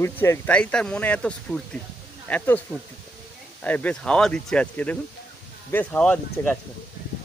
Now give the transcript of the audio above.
ঘুরছে আর কি, তাই তার মনে এত স্ফূর্তি, এত স্ফূর্তি। আর বেশ হাওয়া দিচ্ছে আজকে, দেখুন বেশ হাওয়া দিচ্ছে গাছটা।